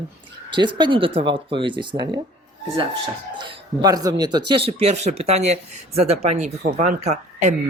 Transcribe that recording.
Czy jest Pani gotowa odpowiedzieć na nie? Zawsze. Bardzo mnie to cieszy. Pierwsze pytanie zada Pani wychowanka Emma.